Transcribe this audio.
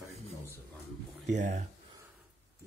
Close at one point. Yeah.